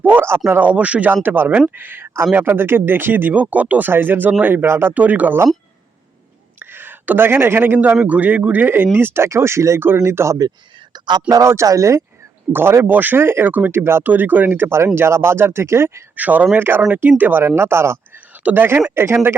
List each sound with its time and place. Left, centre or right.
0.0 s speech: right
0.3 s speech: right
0.7 s speech: right
4.9 s speech: right
6.6 s a sound: right
7.3 s speech: right
11.4 s speech: right
12.5 s speech: right
14.0 s speech: right
16.1 s speech: right
16.6 s speech: right
17.4 s speech: right
18.4 s speech: right